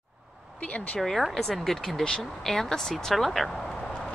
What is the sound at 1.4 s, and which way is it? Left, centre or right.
Speech, centre.